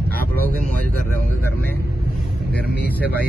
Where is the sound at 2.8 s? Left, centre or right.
Centre.